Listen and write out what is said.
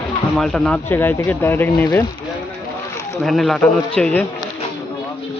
আর মালটা নামছে গাড়ি থেকে, ডাইরেক্ট নেবে, ভ্যানে লাটানো হচ্ছে এই যে।